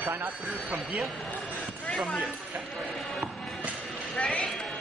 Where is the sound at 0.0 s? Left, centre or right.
Right.